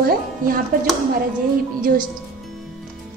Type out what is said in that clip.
है। यहाँ पर जो हमारा जो।